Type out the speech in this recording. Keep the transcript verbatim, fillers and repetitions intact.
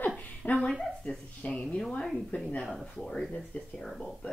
And I'm like, that's just a shame. You know, why are you putting that on the floor? That's just terrible. But.